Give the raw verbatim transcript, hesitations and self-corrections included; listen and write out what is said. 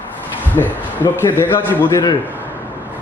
네, 이렇게 네 가지 모델을.